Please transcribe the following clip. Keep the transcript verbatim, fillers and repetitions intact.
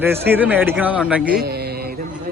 രസീത് മേടിക്കണമെന്നുണ്ടെങ്കിൽ.